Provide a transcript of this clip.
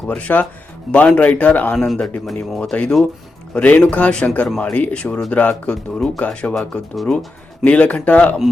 ವರ್ಷ, bond writer Anand ಅಡ್ಡಿಮನಿ 35, Renuka Shankar Mali, Shivarudra ಕುದ್ದೂರು, ಕಾಶವ ಕುದ್ದೂರು, Neelakantha.